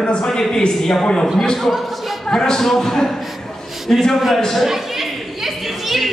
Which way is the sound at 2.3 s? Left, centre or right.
Centre.